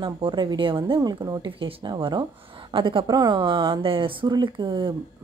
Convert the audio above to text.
நான் போடுற வீடியோ வந்து உங்களுக்கு நோட்டிஃபிகேஷனாக வரும். அதுக்கப்புறம் அந்த சுருளுக்கு.